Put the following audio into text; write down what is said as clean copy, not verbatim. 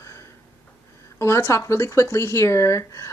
I want to talk really quickly here.